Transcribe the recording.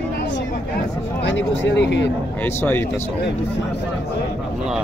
Mas negocia ligeiro. É isso aí, pessoal. Vamos lá.